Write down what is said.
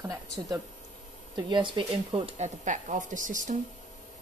Connect to the USB input at the back of the system.